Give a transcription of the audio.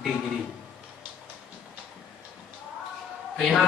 Degree. तो यहाँ।